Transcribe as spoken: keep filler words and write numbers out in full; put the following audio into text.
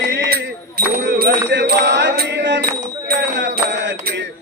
முருகல் செவ்வாயின முக்கணபர்க்கு.